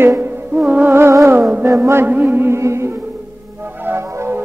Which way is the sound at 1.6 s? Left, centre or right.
Right.